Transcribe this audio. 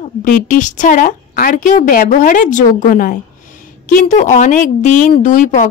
British ছাড়া আর কেউ ব্যবহারের যোগ্য নয়। কিন্তু অনেক দিন দুই।